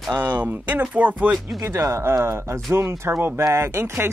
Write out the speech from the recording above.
In the forefoot, you get a Zoom Turbo bag in case